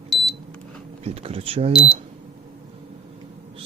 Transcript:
Підключаю.